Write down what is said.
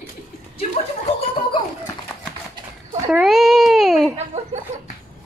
Jumbo, Jumbo, go, go, go, go! Three.